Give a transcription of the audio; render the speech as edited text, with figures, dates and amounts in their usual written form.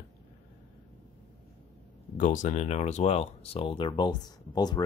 goes in and out as well. So they're both.